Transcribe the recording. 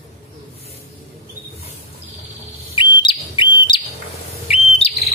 (no speech)